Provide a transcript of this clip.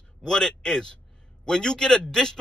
what it is. When you get additional